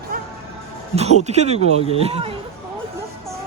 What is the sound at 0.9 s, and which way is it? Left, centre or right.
Speech, right.